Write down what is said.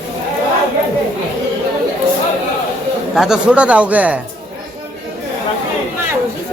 তা তো ছোট দাও কে।